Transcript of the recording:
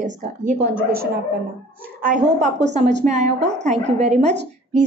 का, ये कॉन्जुगेशन आप करना। I hope आपको समझ में आया होगा। Thank you very much. Please.